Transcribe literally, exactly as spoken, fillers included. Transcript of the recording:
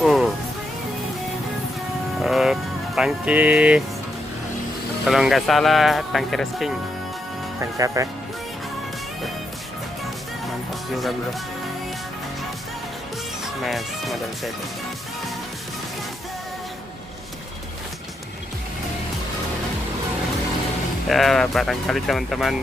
Oh, uh, tangki, kalau nggak salah tangki Resking, tangki apa ya? Mantap juga bro. Smash model C B. Ya, barangkali teman-teman.